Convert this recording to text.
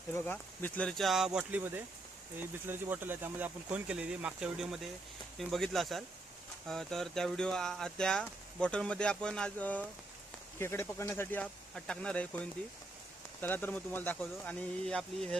हे बघा, बिस्लरीच्या बॉटलीमध्ये, ही बिस्लरीची बॉटल आहे, त्यामध्ये आपण खून केलेली. मागच्या व्हिडिओमध्ये तुम्ही बघितलं असाल. तर त्या बॉटलमध्ये आपण आज खेकडे पकडण्यासाठी आज टाकणार आहे कोण ती. चला तर मग तुम्हाला दाखवतो. आणि ही आपली.